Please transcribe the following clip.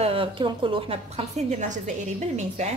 كيما نقولوا حنا ب 50 دينار جزائري بالميزان.